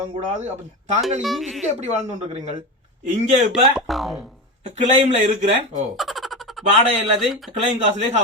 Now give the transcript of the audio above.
கூடாது. அப்ப தாங்கள் இங்க எப்படி வாழ்ந்து கொண்டிருக்கிறீர்கள்? இங்க இப்ப கிளைம்ல இருக்கிறேன். ஓ. வாடகை எல்லாத்தையும் கிளைம் காசுலயே.